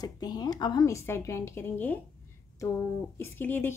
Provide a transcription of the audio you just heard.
सकते हैं। अब हम इस साइड ज्वाइंट करेंगे, तो इसके लिए देखिए।